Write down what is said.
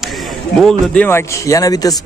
Bo'ldi, demak, yana bitta.